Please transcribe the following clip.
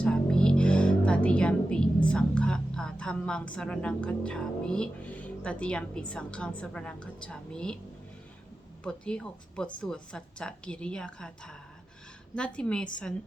Gacchāmi. Tatiyampi dhammaṃ saraṇaṃ gacchāmi. Tatiyampi saṅghaṃ saraṇaṃ gacchāmi. บทที่ 6 บทสวดสัจจกิริยาคาถา Natthi me